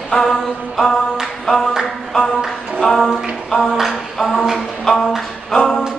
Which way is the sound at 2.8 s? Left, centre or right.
Centre.